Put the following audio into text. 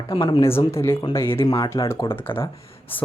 మనం నిజం తెలియకుండా ఏది మాట్లాడకూడదు కదా. సో.